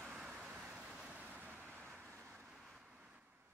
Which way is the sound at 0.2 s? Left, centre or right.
Centre.